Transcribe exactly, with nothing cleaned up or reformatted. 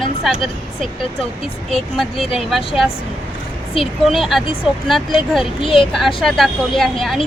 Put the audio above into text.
सागर sector चौतीस एक मधली रहिवाशी असून सिडकोने आधी स्वप्नातले घर ही एक आशा दाखवली आहे आणि.